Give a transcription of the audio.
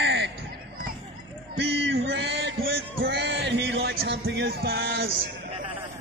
Be rad with Brad. He likes humping his bars.